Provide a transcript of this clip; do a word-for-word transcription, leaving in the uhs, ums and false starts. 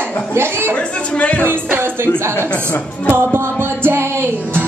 Ready? Where's the tomato? Please throw things at us. Ba ba ba day.